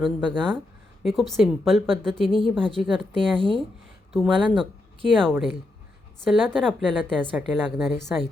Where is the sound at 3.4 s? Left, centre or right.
Right.